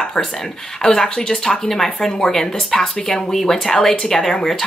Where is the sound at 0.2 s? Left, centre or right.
Centre.